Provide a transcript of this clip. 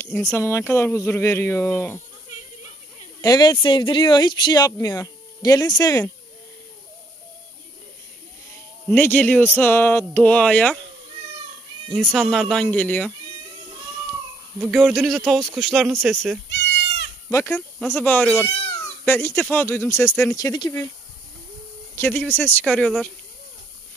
İnsana ne kadar huzur veriyor. Evet, sevdiriyor. Hiçbir şey yapmıyor. Gelin sevin. Ne geliyorsa doğaya insanlardan geliyor. Bu gördüğünüz de tavus kuşlarının sesi. Bakın nasıl bağırıyorlar. Ben ilk defa duydum seslerini. Kedi gibi. Kedi gibi ses çıkarıyorlar.